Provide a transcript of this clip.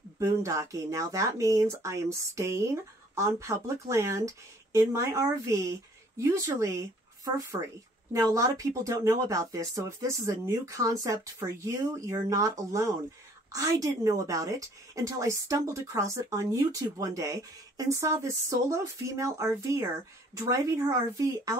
Boondocking. Now that means I am staying on public land in my RV, usually for free. Now, a lot of people don't know about this, so if this is a new concept for you, you're not alone. I didn't know about it until I stumbled across it on YouTube one day and saw this solo female RVer driving her RV out.